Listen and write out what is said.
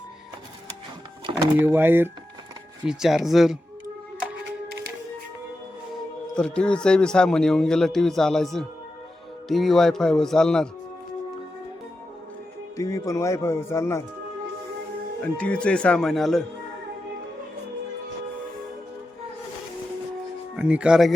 आणि हे वायर, ही चार्जर. तर टीव्हीचं बी सामान येऊन गेलं. TV चालायचं, TV वायफायवर चालणार, TV पण वायफायवर चालणार. आणि टीव्हीचंही सामान आलं. आणि कारागीर.